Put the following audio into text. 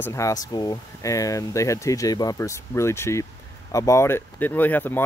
In high school, and they had TJ bumpers really cheap. I bought it, didn't really have to